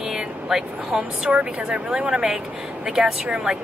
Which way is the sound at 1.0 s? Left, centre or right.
Right.